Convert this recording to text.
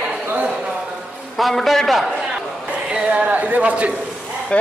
ആ മിഠായി കിട്ടാ. ഇത് ഫസ്റ്റ്.